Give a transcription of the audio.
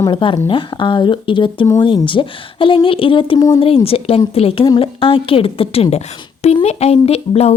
നമ്മൾ പറഞ്ഞ ആ ഒരു 23 ഇഞ്ച് അല്ലെങ്കിൽ 23.5 ഇഞ്ച് ലെങ്ത്തിലേക്ക് നമ്മൾ ആക്കിയെടുത്തിട്ടുണ്ട്. പിന്നെ അതിന്റെ ബ്ലൗസ്.